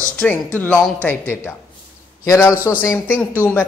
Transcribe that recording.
String to long type data. Here also same thing, two